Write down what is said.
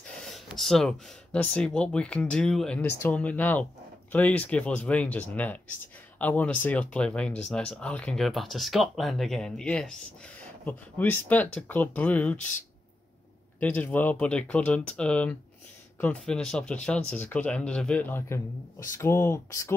So, let's see what we can do in this tournament now. Please give us Rangers next. I want to see us play Rangers next. I can go back to Scotland again. Yes. But respect to Club Brugge. They did well, but they couldn't finish off the chances. It could have ended a bit like a score.